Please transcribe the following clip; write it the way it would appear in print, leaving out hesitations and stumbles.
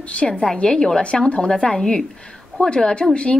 现在也有了相同的赞誉，或者正是因。